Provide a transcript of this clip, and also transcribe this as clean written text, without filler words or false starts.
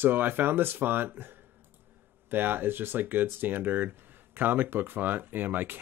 So I found this font that is just like good standard comic book font, and my